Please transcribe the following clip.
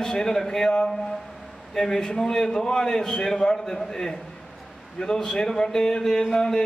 سر رکھیا تے وشنو نے دوواں دے سر وڈھ دتے۔ جدوں سر وڈھے تے ایہناں دے۔